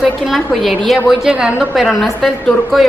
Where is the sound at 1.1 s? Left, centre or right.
Centre.